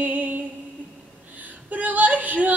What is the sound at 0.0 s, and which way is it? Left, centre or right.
Music, right.